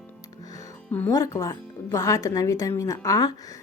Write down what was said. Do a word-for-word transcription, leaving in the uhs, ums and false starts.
Морква багата на вітамін А.